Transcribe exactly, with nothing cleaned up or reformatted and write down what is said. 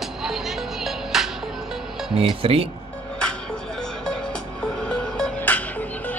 Knee three.